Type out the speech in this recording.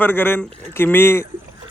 करेन की मी.